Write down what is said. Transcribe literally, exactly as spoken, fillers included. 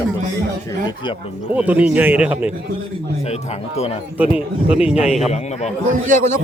ถือไปเทียบเบิ่งดู โอ้ตัวนี้ใหญ่เด้อครับนี่ ใส่ถังตัวน่ะ ตัวนี้ตัวนี้ใหญ่ครับ เหลืองนะบอก เรียกว่า